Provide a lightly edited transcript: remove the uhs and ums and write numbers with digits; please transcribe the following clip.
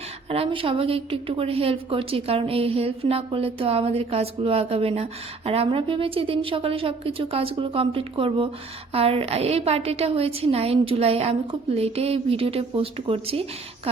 আর আমি সবাইকে একটু একটু করে হেল্প করছি, কারণ এই হেল্প না করলে তো আমাদের কাজগুলো আগাবে না। আর আমরা ভেবেছি দিন সকালে সব কিছু কাজগুলো কমপ্লিট করব। আর এই বার্থডেটা হয়েছে 9 জুলাই। আমি খুব লেটে এই ভিডিওটা পোস্ট করছি।